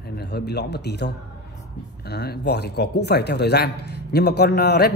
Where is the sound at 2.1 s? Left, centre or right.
Left.